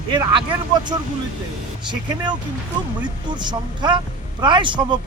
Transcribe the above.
এর আগের বছরগুলিতে সেখানেও কিন্তু মৃত্যুর সংখ্যা প্রায়।